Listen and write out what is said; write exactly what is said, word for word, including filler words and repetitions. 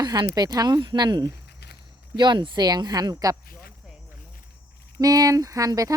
หันไปทั้งนั่น ย้อนแสงหันกลับ แมนหันไปทาง